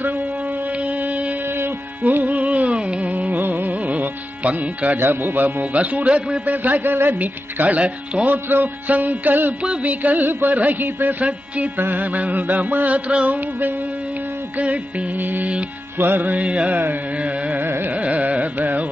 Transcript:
పంకజమువముగ సురకృత సకల నిష్కళ స్తోత్రం సంకల్ప వికల్ప రహిత సచ్చిదానంద మాత్రం వెంకటేశ్వర.